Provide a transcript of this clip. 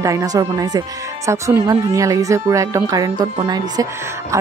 ডাইনাছৰ বনাইছে। চাওকচোন, ইমান ধুনীয়া লাগিছে, পূৰা একদম কাৰেণ্টত বনাই দিছে।